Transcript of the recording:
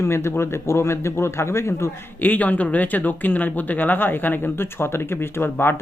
মেদিনীপুর, পূর্ব মেদিনীপুরও থাকবে। কিন্তু এই যে অঞ্চল রয়েছে দক্ষিণ দিনাজপুর থেকে এলাকা, এখানে কিন্তু 6 তারিখে বৃষ্টিপাত বাড়তে।